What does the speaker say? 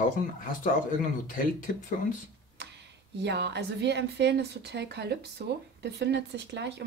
Tauchen. Hast du auch irgendeinen Hoteltipp für uns? Ja, also wir empfehlen das Hotel Calypso, befindet sich gleich um